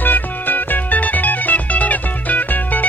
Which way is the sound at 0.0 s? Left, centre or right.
Left.